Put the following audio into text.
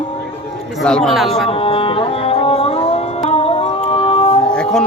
বিষ্ণুপুর লালবান। এখন।